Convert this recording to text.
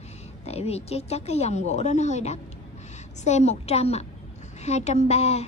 Tại vì chắc cái dòng gỗ đó nó hơi đắt. C100 ạ, 230.